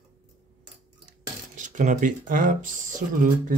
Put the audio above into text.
It's gonna be absolutely